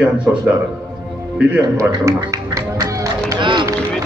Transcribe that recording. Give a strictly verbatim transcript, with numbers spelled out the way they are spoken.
Saudara, pilihan Rakernas.